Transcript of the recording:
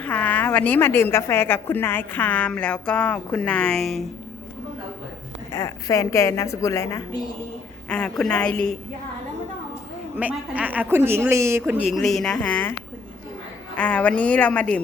ค่ะวันนี้มาดื่มกาแฟกับคุณนายคามแล้วก็คุณนายแฟนแกนามสกุลอะไรนะ คุณนายลี ไม่คุณหญิงลีคุณหญิงลีนะคะวันนี้เรามาดื่ม